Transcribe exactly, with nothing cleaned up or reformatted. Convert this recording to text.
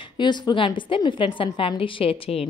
యూస్ఫుల్గా అనిపిస్తే మీ friends and ఫ్యామిలీకి షేర్ చేయండి.